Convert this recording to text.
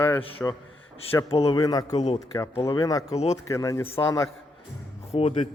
Що ще половина колодки, а половина колодки на Нісанах ходить.